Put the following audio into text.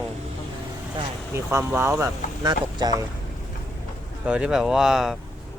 มีความว้าวแบบน่าตกใจ โดยที่แบบว่า